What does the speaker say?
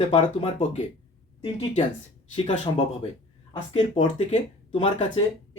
পারো, তোমার পক্ষে তিনটি টেন্স শেখা সম্ভব হবে। আজকের পর থেকে তোমার কাছে।